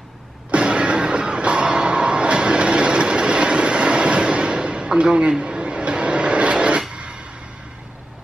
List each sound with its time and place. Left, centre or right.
0.5 s music: right